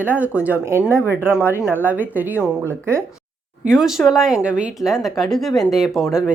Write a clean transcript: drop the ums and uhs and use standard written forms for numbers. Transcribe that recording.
அது கொஞ்சம் எண்ணெய் விடுற மாதிரி நல்லாவே தெரியும் உங்களுக்கு. யூஸ்வலாக எங்கள் வீட்டில் இந்த கடுகு வெந்தய பவுடர்.